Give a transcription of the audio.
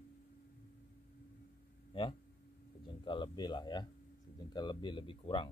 Ya, sejengkal lebih lah ya, sejengkal lebih, lebih kurang.